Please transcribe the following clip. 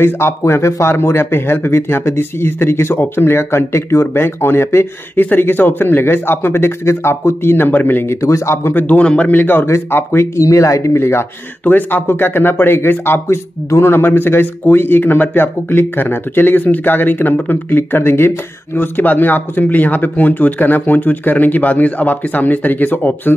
आपको यहाँ पे फार मोर यहाँ पे हेल्प विथ यहाँ पे दिस इस तरीके से ऑप्शन मिलेगा, contact your bank on यहाँ पे इस तरीके से ऑप्शन मिलेगा। आपको यहाँ पे देख सकते हैं आपको 3 नंबर मिलेंगे। तो गाइस आपको यहाँ पे 2 नंबर मिलेगा और गाइस आपको एक ईमेल आईडी मिलेगा। तो गाइस आपको क्या करना पड़ेगा, गाइस आपको इस दोनों नंबर में से गाइस कोई एक नंबर पे आपको क्लिक करना है। तो चलिए इसमें क्या करेंगे, नंबर पर क्लिक कर देंगे। उसके बाद में आपको सिंपली यहाँ पे फोन चूज करना है। फोन चूज करने के बाद में अब आपके सामने इस तरीके से ऑप्शन।